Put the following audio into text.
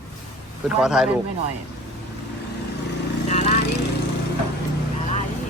เพิ่นขอถ่ายรูป ไม่หน่อย ดาราดิ ดาราดิ